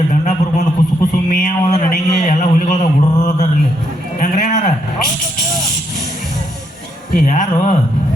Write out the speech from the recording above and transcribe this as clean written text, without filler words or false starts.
ದಂಡಾಪುರ ಬಂದು ಕುಸು ಕುಸು ಮೇವ್ ಅಂದ್ರೆ ನಡೆಯಂಗಿಲ್ಲ. ಎಲ್ಲ ಹುಲಿಗಳದ ಹುಡುಗರು ಅದಾರ ಇಲ್ಲಿ. ಹೆಂಗ್ರಿ ಏನಾರ? ಏ, ಯಾರು?